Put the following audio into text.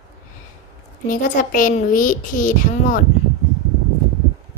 อันนี้ก็จะเป็นวิธีทั้งหมด